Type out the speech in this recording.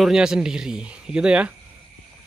Jalurnya sendiri gitu ya.